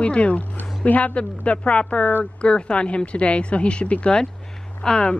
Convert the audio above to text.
We do. We have the proper girth on him today, so he should be good.